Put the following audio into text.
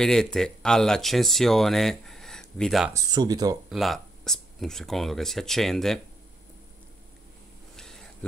Vedete, all'accensione vi dà subito un secondo che si accende.